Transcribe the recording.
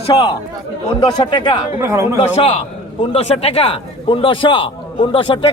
1500 টাকা, 1500, 1500 টাকা, 1500, 1500 টাকা।